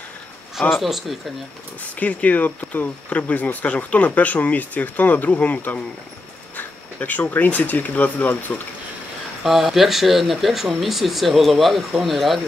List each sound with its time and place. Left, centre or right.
0.6 s speech: centre
2.0 s speech: left
9.4 s speech: centre